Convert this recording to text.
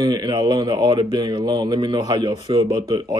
And I learned the art of being alone. Let me know how y'all feel about the.